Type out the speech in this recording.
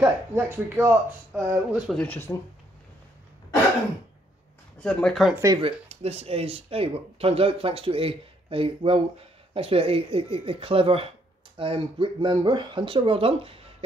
Okay, next we got, oh, this one's interesting. This is my current favourite. This is, hey, well, turns out, thanks to a clever group member, Hunter, well done.